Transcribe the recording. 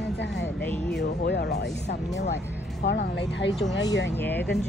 真係你要好有耐心，因為可能你睇中一樣嘢，跟住。